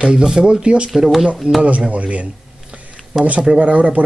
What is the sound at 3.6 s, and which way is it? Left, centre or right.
Speech, right.